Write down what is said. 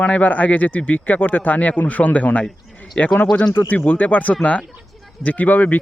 বানাইবার আগে যে তুই ভিক্ষা করতে তা নিয়ে কোনো সন্দেহ নাই। এখনও পর্যন্ত তুই বলতে পারছত না যে কিভাবে।